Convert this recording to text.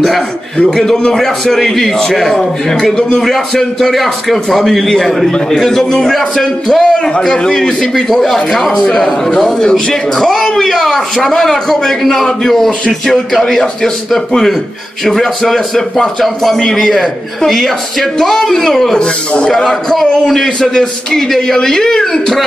Când Domnul vrea să ridice, când Domnul vrea să întărească în familie, când Domnul vrea să întoarcă fiii risipitori acasă. Jecobia, Șamana Cobegnadio și cel care este stăpân și vrea să lese pacea în familie, este Domnul care acolo unde se deschide, El intră.